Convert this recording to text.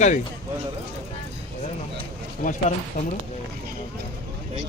నమస్కారం తమ్ముడు.